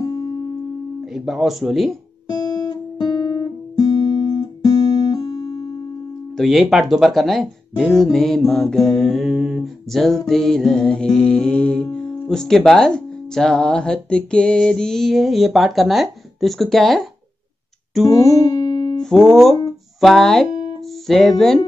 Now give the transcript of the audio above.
एक बार और स्लोली। तो यही पार्ट दो बार करना है, दिल में मगर जलते रहे। उसके बाद चाहत के लिए ये पार्ट करना है। तो इसको क्या है, 2 4 5 7।